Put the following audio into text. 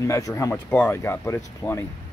Measure how much bar I got, but it's plenty.